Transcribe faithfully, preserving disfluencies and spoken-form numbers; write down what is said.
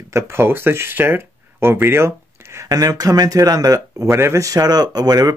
the post that you shared or video, and then commented on the whatever shout out, whatever.